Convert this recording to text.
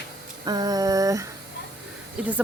Idę.